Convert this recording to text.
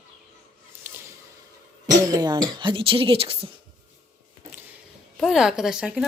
Böyle yani. Hadi içeri geç kızım. Böyle arkadaşlar.